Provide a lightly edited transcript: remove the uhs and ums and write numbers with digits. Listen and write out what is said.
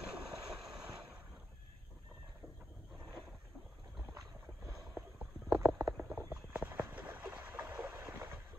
(no speech)